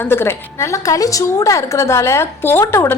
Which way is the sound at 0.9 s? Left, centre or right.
Left.